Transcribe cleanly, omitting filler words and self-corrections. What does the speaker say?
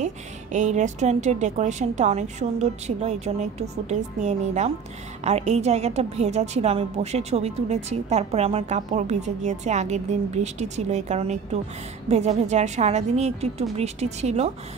এই রেস্টুরেন্টের ডেকোরেশনটা অনেক সুন্দর ছিল, এই জন্য একটু ফুটেজ নিয়ে নিলাম। আর এই জায়গাটা ভেজা ছিল, আমি বসে ছবি তুলেছি, তারপরে আমার কাপড় ভিজে গিয়েছে। আগের দিন বৃষ্টি ছিল, এই কারণে একটু ভেজা ভেজা, আর সারাদিনই একটু একটু বৃষ্টি ছিল।